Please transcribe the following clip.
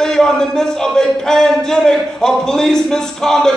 They are in the midst of a pandemic of police misconduct.